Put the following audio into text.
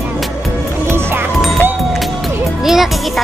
Hindi siya. Hindi nakikita.